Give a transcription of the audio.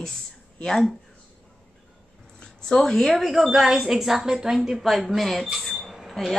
Yan. So, here we go guys. Exactly 25 minutes. Ayan.